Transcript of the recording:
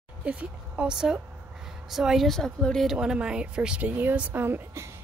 If you also, so I just uploaded one of my first videos.